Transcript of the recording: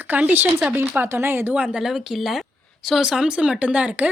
Conditions அப்படின்னு பார்த்தோன்னா எதுவும் அந்தளவுக்கு இல்லை. ஸோ சம்ஸ் மட்டும்தான் இருக்குது.